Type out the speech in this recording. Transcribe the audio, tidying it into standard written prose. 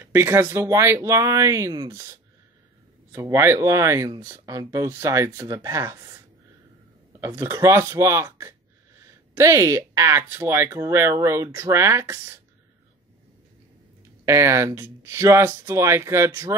Because the white lines on both sides of the path of the crosswalk, they act like railroad tracks. And just like a